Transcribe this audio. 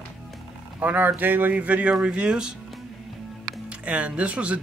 on our daily video reviews. And this was a